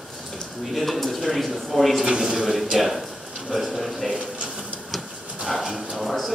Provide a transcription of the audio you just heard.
We did it in the 30s and the 40s, we can do it again. But it's going to take action from our